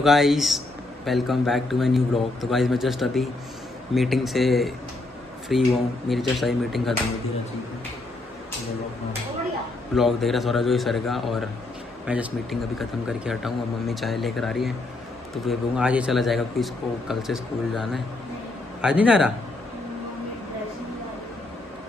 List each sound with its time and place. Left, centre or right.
0.0 s a man's voice: centre
9.9 s a man's voice: centre